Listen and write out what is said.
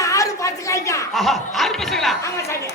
6 பசங்க ஐயா. ஆஹா, 6 பசங்களா? ஆமா சாமி.